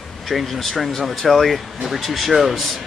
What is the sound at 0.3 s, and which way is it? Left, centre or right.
Speech, centre.